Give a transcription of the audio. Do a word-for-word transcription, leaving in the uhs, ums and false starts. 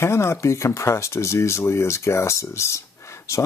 Cannot be compressed as easily as gases. So